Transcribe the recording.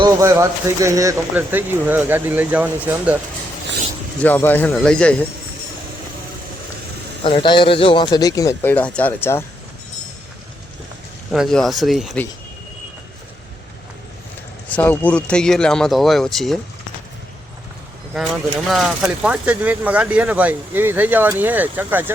તો ભાઈ, વાત થઈ ગઈ છે, કમ્પ્લીટ થઈ ગયું છે. ગાડી લઈ જવાની છે અંદર. જો આ ભાઈ છે ને લઈ જાય છે. અને ટાયર જો વાંસે ડેકીમાં જ પડ્યા ચારે ચાર. અને જો આ શ્રી હરી સાવ પૂરું જ થઈ ગયું, એટલે આમાં તો હવાય ઓછી છે. કાંઈ વાંધો નહીં, હમણાં ખાલી 5 જ મિનિટમાં ગાડી છે ને ભાઈ એવી થઈ જવાની છે ચકાચક.